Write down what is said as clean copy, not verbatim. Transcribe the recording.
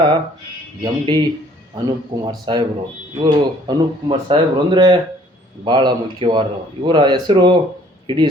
MD Anoop Kumar ಸಾಹೇಬರು. ಇವರು ಅನೂಪ್ ಕುಮಾರ್ ಸಾಹೇಬರು ಅಂದರೆ ಭಾಳ ಮುಖ್ಯವಾದರು. ಇವರ ಹೆಸರು ಇಡೀ.